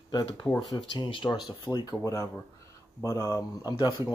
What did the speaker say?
that the POR-15 starts to flake or whatever. But I'm definitely going